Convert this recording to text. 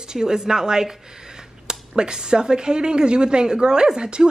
Too is not like suffocating, because you would think, girl, it's too